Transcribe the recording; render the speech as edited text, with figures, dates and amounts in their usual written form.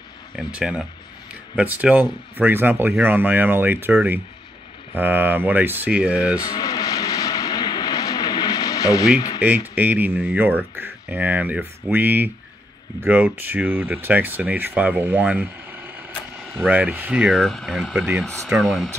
antenna. But still, for example, here on my ML830, what I see is a weak 880 New York. And if we go to the Tecsun H501 right here and put the external